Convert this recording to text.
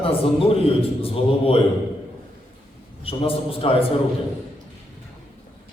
Нас занурюють з головою, що в нас опускаються руки.